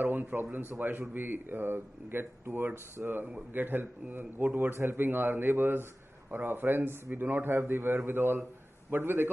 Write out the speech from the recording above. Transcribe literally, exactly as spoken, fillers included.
Own problems, so why should we uh, get towards uh, get help, uh, go towards helping our neighbors or our friends? We do not have the wherewithal. But with